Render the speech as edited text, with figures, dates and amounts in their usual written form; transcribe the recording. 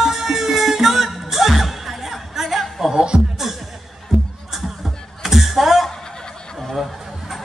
หยุด ได้แล้วได้แล้ว โอ้โห โป๊ะ เออ